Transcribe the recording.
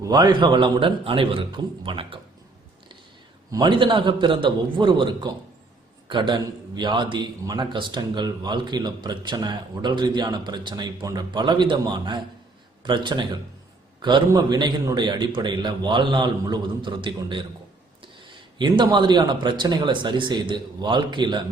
வாழ்க வளமுடன். அனைவருக்கும் வணக்கம். மனிதனாக பிறந்த ஒவ்வொருவருக்கும் கடன், வியாதி, மன கஷ்டங்கள், வாழ்க்கையில் பிரச்சனை, உடல் ரீதியான பிரச்சனை போன்ற பலவிதமான பிரச்சனைகள் கர்ம வினைகளினுடைய அடிப்படையில் வாழ்நாள் முழுவதும் துரத்தி கொண்டே இருக்கும். இந்த மாதிரியான பிரச்சனைகளை சரி செய்து வாழ்க்கையில்